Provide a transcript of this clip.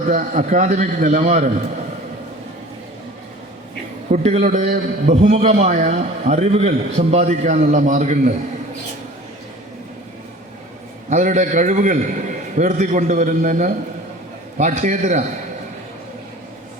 Academic നിലവാരം, കുട്ടികളുടെ ബഹുമുഖമായ അറിവുകൾ സമ്പാദിക്കാനുള്ള മാർഗങ്ങൾ, അവരുടെ കഴിവുകൾ ഉയർത്തിക്കൊണ്ടുവരുന്നതിന് പാഠ്യേതര.